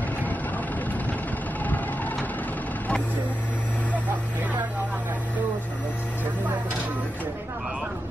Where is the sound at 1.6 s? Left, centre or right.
Left.